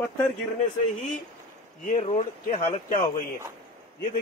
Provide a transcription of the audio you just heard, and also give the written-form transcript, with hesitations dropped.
पत्थर गिरने से ही ये रोड के हालत क्या हो गई है। ये।